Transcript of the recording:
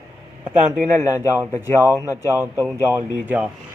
အသံသွင်းတဲ့လမ်းကြောင်းတစ်ကြောင်းနှစ်ကြောင်းသုံးကြောင်းလေးကြောင်း။